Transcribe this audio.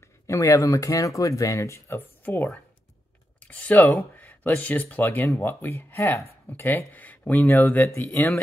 And we have a mechanical advantage of 4. So let's just plug in what we have, okay? We know that the